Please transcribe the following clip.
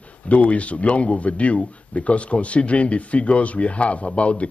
though it's long overdue, because considering the figures we have about the